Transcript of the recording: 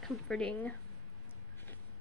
Comforting.